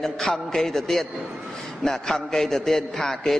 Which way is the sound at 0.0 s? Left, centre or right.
Centre.